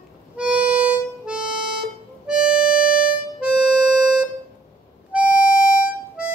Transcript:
(no speech)